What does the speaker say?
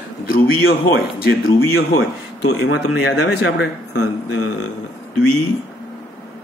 ધ્રુવીય હોય, જે ધ્રુવીય હોય તો એમાં તમને યાદ આવે છે આપણે દ્વિ